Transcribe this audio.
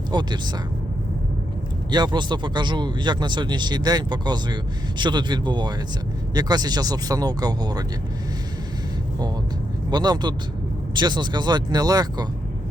От і все. Я просто покажу, як на сьогоднішній день показую, що тут відбувається, яка зараз обстановка в городі. От. Бо нам тут, чесно сказати, нелегко.